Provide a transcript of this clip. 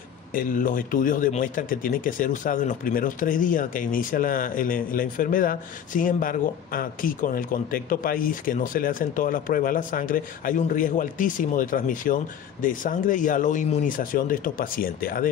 Los estudios demuestran que tiene que ser usado en los primeros 3 días que inicia la enfermedad. Sin embargo, aquí con el contexto país, que no se le hacen todas las pruebas a la sangre, hay un riesgo altísimo de transmisión de sangre y aloinmunización de estos pacientes.